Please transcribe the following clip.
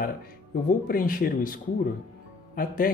Eu vou preencher o escuro até